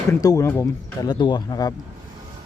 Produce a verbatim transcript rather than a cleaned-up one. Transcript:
ขึ้นตู้นะครับผมแต่ละตัวนะครับ